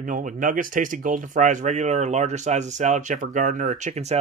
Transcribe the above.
Meal McNuggets, tasty golden fries, regular or larger size of salad, Chef or Gardener, or chicken salad.